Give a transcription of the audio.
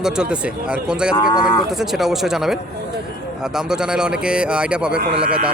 দর চলতেছে আর কোন জায়গা থেকে কমেন্ট করতেছেন সেটা অবশ্যই জানাবেন। আর দাম তো জানাইলে অনেকে আইডিয়া পাবে কোন এলাকায় দাম।